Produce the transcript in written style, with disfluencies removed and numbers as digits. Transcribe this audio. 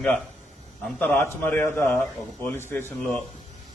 అంత రాచమర్యాద ఒక police station లో.